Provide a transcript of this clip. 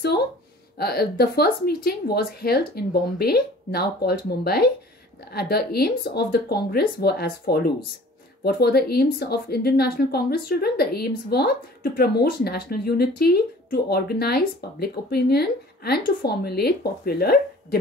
So the first meeting was held in Bombay, now called Mumbai. The aims of the Congress were as follows. What were the aims of Indian National Congress, children? The aims were to promote national unity, to organize public opinion, and to formulate popular